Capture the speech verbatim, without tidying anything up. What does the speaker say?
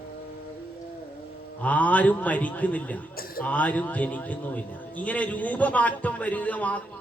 ആരും മരിക്കുന്നില്ല, ആരും ജനിക്കുന്നുമില്ല. ഇങ്ങനെ രൂപമാറ്റം വരിക.